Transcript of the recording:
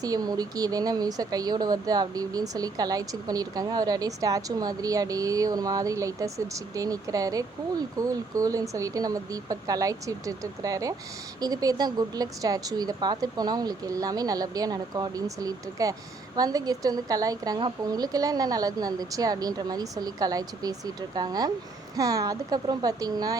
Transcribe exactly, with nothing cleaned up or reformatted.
முறுக்கி இது என்ன மீசை கையோடு வருது அப்படி இப்படின்னு சொல்லி கலாய்ச்சி இது பண்ணியிருக்காங்க. அவர் அப்படியே ஸ்டாச்சு மாதிரி அப்படியே ஒரு மாதிரி லைட்டாக சிரிச்சுக்கிட்டே நிற்கிறாரு. கூல் கூல் கூலுன்னு சொல்லிட்டு நம்ம தீபக் கலாய்ச்சி விட்டுட்டு இருக்கிறாரு. இது பேர் தான் good luck statue. இதை பார்த்துட்டு போனால் உங்களுக்கு எல்லாமே நல்லபடியாக நடக்கும் அப்படின்னு சொல்லிட்டு இருக்க வந்த கெஸ்ட் வந்து கலாய்க்கிறாங்க. அப்போ உங்களுக்கெல்லாம் என்ன நல்லது நடந்துச்சு அப்படின்ற மாதிரி சொல்லி கலாய்ச்சி பேசிகிட்டு இருக்காங்க. அதுக்கப்புறம் பார்த்திங்கன்னா.